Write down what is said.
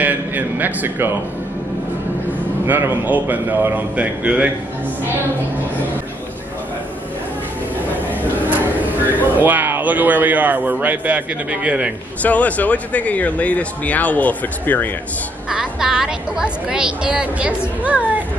In Mexico. None of them open though, I don't think, do they? I don't think they do. Wow, look at where we are. We're right back in the beginning. So Alyssa, what'd you think of your latest Meow Wolf experience? I thought it was great, and guess what?